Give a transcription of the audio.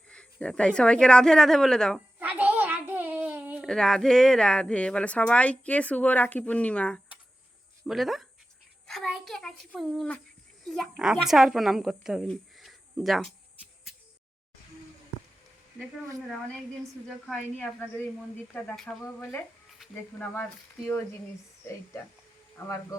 তাই সবাইকে রাধে রাধে বলে দাও। রাধে রাধে। রাধে রাধে বলে সবাইকে শুভ রাখি পূর্ণিমা বলে দাও। সবাইকে রাখি পূর্ণিমা। আচ্ছা, আর প্রণাম করতে হবে না, যাও। দেখুন বন্ধুরা, অনেকদিন সুযোগ হয়নি আপনাদের এই মন্দিরটা দেখাবো বলে। দেখুন আমার প্রিয় জিনিস এইটা, আমার।